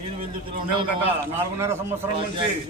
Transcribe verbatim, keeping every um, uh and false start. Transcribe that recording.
మేము గత నాలుగున్నర సంవత్సరం నుంచి.